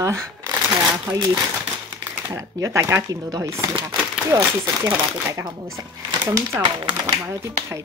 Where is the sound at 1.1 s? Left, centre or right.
Right.